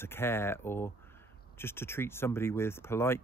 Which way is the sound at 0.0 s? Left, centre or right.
Centre.